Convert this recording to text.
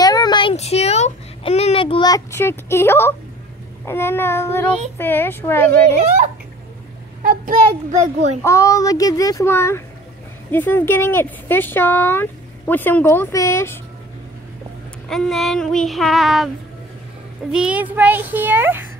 Nevermind two, and an electric eel, and then a little fish, wherever it is. Look, a big, big one. Oh, look at this one. This one's getting its fish on with some goldfish. And then we have these right here.